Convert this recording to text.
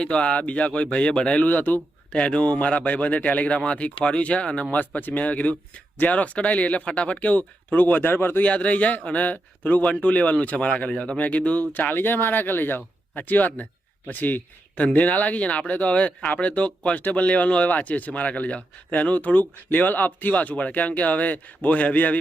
તો આ બીજા કોઈ ભાઈએ બનાવેલું હતું, તો એનું મારા ભાઈબંધે ટેલિગ્રામમાંથી ખોર્યું છે અને મસ્ત પછી મેં કીધું ઝેરોક્સ કઢાવી લઈએ, એટલે ફટાફટ કેવું થોડુંક વધારે પડતું યાદ રહી જાય અને થોડુંક 1-2 લેવલનું છે મારા કલેજાઓ. તો મેં કીધું ચાલી જાય મારા કલેજાઓ, સાચી વાત ને? પછી ધંધે ના લાગી જાય ને. આપણે તો હવે આપણે તો કોન્સ્ટેબલ લેવલનું હવે વાંચીએ છીએ મારા કલેજાઓ, તો એનું થોડુંક લેવલ અપથી વાંચવું પડે, કેમ કે હવે બહુ હેવી હેવી.